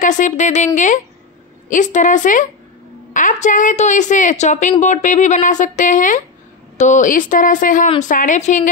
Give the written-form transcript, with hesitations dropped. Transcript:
का शेप दे देंगे इस तरह से। आप चाहें तो इसे चॉपिंग बोर्ड पे भी बना सकते हैं। तो इस तरह से हम सारे फिंगर।